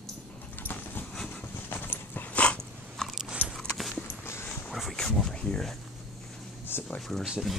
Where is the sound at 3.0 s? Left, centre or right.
Centre.